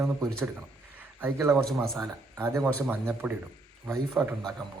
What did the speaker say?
ഒന്ന് പൊരിച്ചെടുക്കണം. അതിക്കുള്ള കുറച്ച് മസാല, ആദ്യം കുറച്ച് മഞ്ഞപ്പൊടി ഇടും. വൈഫായിട്ട് ഉണ്ടാക്കാൻ പോകും.